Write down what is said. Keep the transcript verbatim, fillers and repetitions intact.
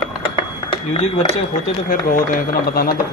UG के बच्चे होते तो खैर बहुत हैं, इतना बताना तो।